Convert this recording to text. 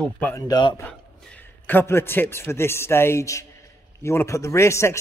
All buttoned up. Couple of tips for this stage. You want to put the rear section.